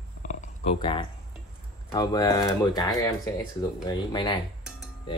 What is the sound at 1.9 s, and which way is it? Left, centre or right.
Speech, centre.